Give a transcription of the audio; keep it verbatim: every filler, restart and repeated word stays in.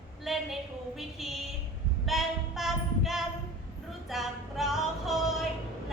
เล่นในถูกวิธี แบ่งปันกัน รู้จักรอคอย